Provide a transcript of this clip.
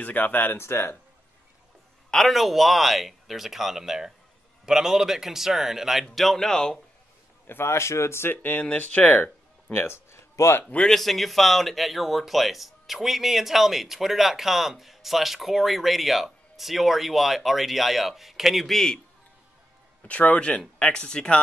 Music off that instead. I don't know why there's a condom there, but I'm a little bit concerned, and I don't know if I should sit in this chair. Yes. But weirdest thing you found at your workplace. Tweet me and tell me. Twitter.com/CoreyRadio. CoreyRadio. Can you beat a Trojan ecstasy condom?